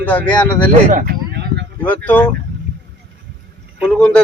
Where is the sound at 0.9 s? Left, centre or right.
Right.